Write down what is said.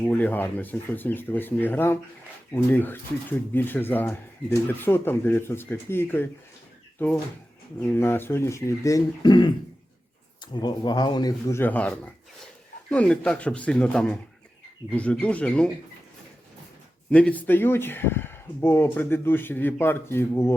Доволі гарно, 778 грам. У них чуть-чуть більше за 900, там 900 з копійкою, то на сьогоднішній день вага у них дуже гарна. Ну, не так, щоб сильно там дуже-дуже, ну, не відстають, бо предыдущі дві партії було.